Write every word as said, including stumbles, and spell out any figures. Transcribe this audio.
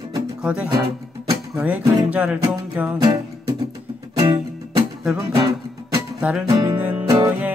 거대한 너의 그림자를 동경해. 이 넓은 바다를 누비는 너의.